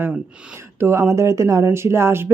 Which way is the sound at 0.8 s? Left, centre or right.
Right.